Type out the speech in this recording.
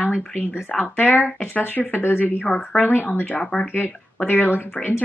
Finally putting this out there, especially for those of you who are currently on the job market, whether you're looking for